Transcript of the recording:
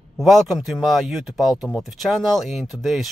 Welcome to my YouTube automotive channel. In today's